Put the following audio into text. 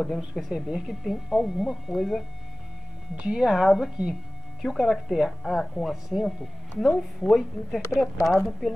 Podemos perceber que tem alguma coisa de errado aqui, que o caractere A com acento não foi interpretado pelo